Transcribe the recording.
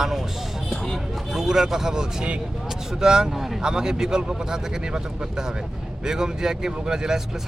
মানুষ, বগুড়ার কথা বলছি। সুতরাং আমাকে বিকল্প কোথা থেকে নির্বাচন করতে হবে। বেগম জিয়াকে বগুড়া জেলা স্কুলে।